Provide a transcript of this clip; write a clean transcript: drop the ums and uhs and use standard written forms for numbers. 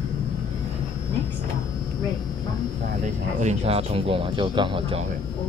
刚才在想203要通过嘛，就刚好交汇。